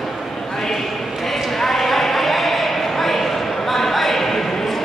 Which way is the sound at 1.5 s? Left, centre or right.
Centre.